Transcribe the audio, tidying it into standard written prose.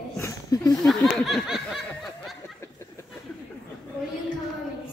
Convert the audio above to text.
What do you call an